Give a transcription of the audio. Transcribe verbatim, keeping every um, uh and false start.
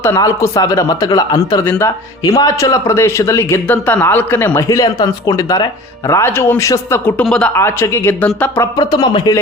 ನಾಲ್ಕು ಸಾವಿರ ಮತಗಳ ಅಂತರದಿಂದ ಹಿಮಾಚಲ ಪ್ರದೇಶದಲ್ಲಿ ಗೆದ್ದಂತ ನಾಲ್ಕನೇ ಮಹಿಳೆ ಅಂತ ಅನ್ಸ್ಕೊಂಡಿದ್ದಾರೆ. ರಾಜವಂಶಸ್ಥ ಕುಟುಂಬದ ಆಚೆಗೆ ಗೆದ್ದಂತ ಪ್ರಪ್ರಥಮ ಮಹಿಳೆ.